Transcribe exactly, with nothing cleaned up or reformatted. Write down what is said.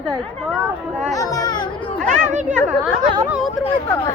થાય. ઉતરવું.